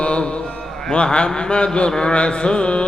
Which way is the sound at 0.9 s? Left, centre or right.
Left.